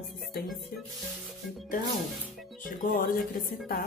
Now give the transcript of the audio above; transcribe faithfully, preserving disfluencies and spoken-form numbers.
Consistência. Então, chegou a hora de acrescentar.